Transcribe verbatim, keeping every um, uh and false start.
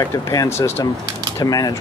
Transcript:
Pan system to manage.